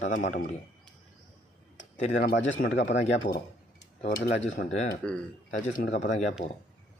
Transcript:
தான் மாட்ட முடியும். தெரியுதா? நம்ம அட்ஜஸ்ட்மெண்ட்டுக்கு அப்போ தான் கேப் வரும். இப்போ வருதுல அட்ஜஸ்ட்மெண்ட்டு, அட்ஜஸ்ட்மெண்ட்டுக்கு அப்போ தான் கேப் வரும்.